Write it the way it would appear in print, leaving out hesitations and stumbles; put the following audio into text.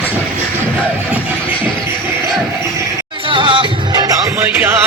நாம.